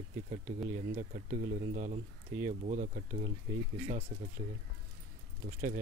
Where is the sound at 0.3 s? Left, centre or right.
Right.